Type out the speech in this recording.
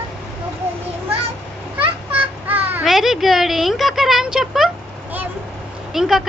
Open your mouth. Ha ha ha. Very good. ఇంకొక rhyme చెప్పు. ఇంకొక.